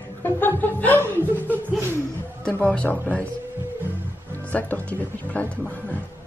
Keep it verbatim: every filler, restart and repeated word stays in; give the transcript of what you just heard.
Den brauche ich auch gleich. Sag doch, die wird mich pleite machen, ey.